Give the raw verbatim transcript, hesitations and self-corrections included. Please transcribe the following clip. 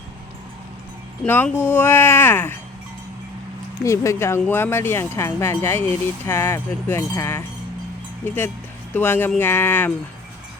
น้องบัว นี่เพิ่นก็เอางัวมาเลี้ยงข้างบ้านยายเอริสค่ะ เพื่อนๆค่ะ มีแต่ตัวงามๆ